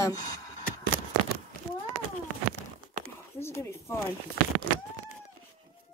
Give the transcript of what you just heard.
Wow. This is gonna be fun.